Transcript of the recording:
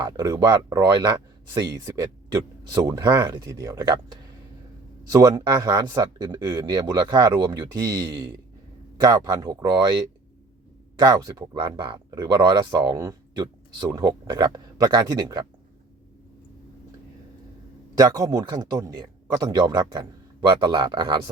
ท หรือว่าร้อยละ 41.05 เลยทีเดียวนะครับ ส่วนอาหารสัตว์อื่นๆเนี่ยมูลค่ารวมอยู่ที่ 9,696 ล้านบาท หรือว่าร้อยละ 2.06 นะครับ ประการที่ 1 ครับ จากข้อมูลข้างต้นเนี่ยก็ต้องยอมรับกันว่าตลาดอาหาร